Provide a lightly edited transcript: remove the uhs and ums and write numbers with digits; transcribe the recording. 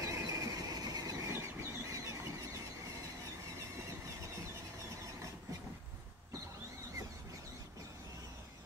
(no speech)